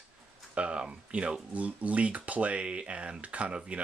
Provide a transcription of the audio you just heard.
you know, league play and kind of, you